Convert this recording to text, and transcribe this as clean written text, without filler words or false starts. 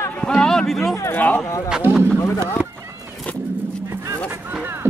¿Ha dado árbitro?